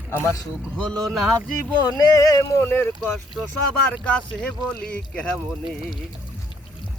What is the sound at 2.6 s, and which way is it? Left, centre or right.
Speech, left.